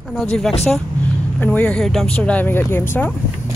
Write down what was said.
I'm LG Vexa, and we are here dumpster diving at GameStop.